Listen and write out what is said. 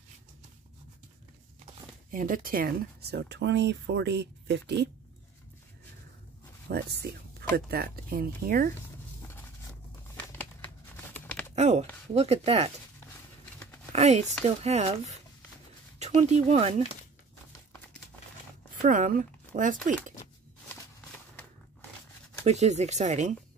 And a 10. So 20, 40, 50. Let's see, I'll put that in here. Oh, look at that. I still have 21 from last week, which is exciting.